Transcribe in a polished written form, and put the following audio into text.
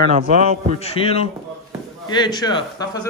Carnaval, curtindo. E aí, tia, tá fazendo